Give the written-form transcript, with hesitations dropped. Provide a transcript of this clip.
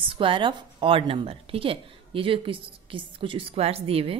Square of odd number, ठीक है। ये जो कुछ स्क्वायर्स दिए हुए।